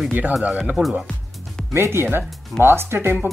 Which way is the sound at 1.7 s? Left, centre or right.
Right.